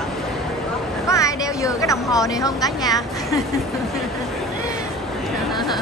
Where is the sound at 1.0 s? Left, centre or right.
Centre.